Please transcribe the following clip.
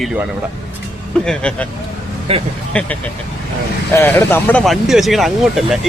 ഇവിടെ. എടാ, നമ്മുടെ വണ്ടി വെച്ചിങ്ങനെ അങ്ങോട്ടല്ല.